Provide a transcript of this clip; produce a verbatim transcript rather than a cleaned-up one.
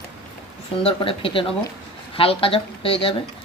সুন্দর করে ফেটে নেবো, হালকা যখন হয়ে যাবে।